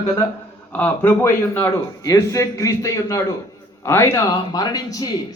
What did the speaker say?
కదా, ప్రభు అయి ఉన్నాడు, యేసే క్రీస్తు అయి ఉన్నాడు. ఆయన మరణించి.